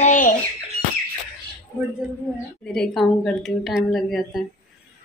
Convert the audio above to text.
बहुत जल्दी है। धीरे काम करती हूँ, टाइम लग जाता है।